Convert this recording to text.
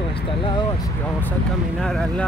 Está al lado, así que vamos a caminar al lado.